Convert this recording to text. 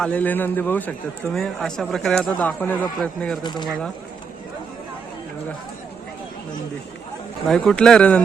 आलेले नंदी बघू शकतात तुम्ही. अशा प्रकारे आता दाखवण्याचा प्रयत्न करते तुम्हाला. हे बघा नंदी. भाई, कुठला आहे रे नंदी?